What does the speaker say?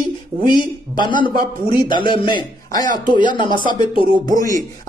Oui, banane va pourrir dans leurs mains. Ayato ya namasa be toro broye.